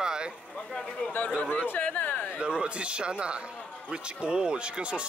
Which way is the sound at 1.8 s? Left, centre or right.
Left.